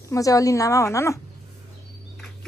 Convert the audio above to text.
म चाहिँ अलिन लामा भन न।